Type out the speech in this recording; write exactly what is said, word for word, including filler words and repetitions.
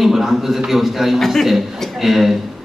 にもランク付けをしてありまして、えー。